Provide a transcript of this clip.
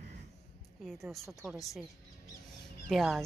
ये दोस्तों थोड़े से प्याज।